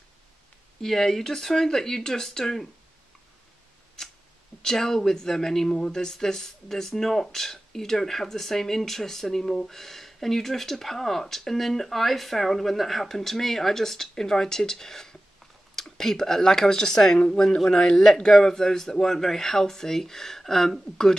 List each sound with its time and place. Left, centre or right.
0.8 s speech: centre
4.6 s a man's voice: centre
18.0 s speech: centre